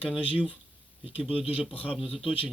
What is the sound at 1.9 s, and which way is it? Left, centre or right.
Speech, centre.